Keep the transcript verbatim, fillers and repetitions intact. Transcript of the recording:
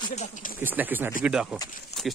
Krishna Krishna, ticket दाखव.